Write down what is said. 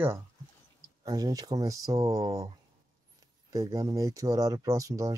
Ó, a gente começou pegando meio que o horário próximo da